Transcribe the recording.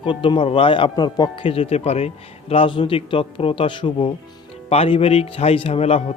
মোকদ্দমার রায় আপনার পক্ষে যেতে পারে। রাজনৈতিক তৎপরতা শুভ। পারিবারিক ঝাই ঝামেলা।